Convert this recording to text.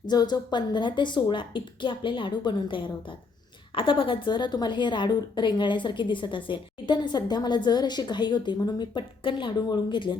जवळजवळ 15 ते 16 इतके आपले लाडू बनवून तयार होतात. आता बघा, जर तुम्हाला हे लाडू रेंगाळल्यासारखे दिसत असेल, इथं ना सध्या मला जर अशी घाई होती म्हणून मी पटकन लाडू वळून घेतले.